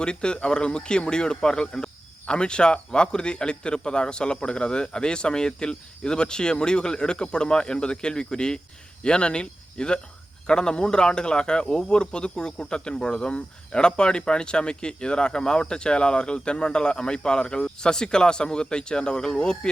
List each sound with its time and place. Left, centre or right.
0.0 s a man's voice: centre